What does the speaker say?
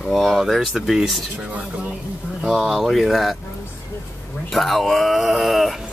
Oh, there's the beast. It's remarkable. Oh, look at that. Power.